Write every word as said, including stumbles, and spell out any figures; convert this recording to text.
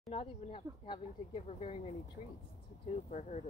Not even have, having to give her very many treats, too, for her to.